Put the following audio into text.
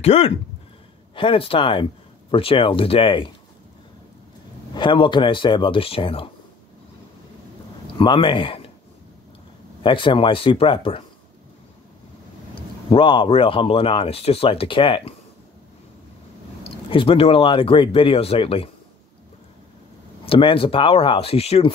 Good. And it's time for Channel Today. And what can I say about this channel? My man, XNYC Prepper. Raw, real, humble, and honest, just like the cat. He's been doing a lot of great videos lately. The man's a powerhouse. He's shooting